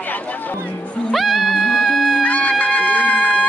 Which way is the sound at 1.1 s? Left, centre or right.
Centre.